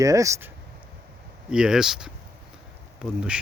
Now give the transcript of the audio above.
Jest? Jest. Podnosi.